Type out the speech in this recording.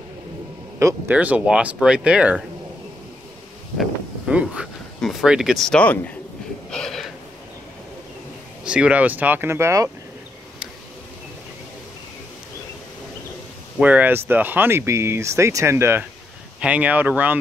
Oh, there's a wasp right there. Ooh, I'm afraid to get stung. See what I was talking about? Whereas the honeybees, they tend to hang out around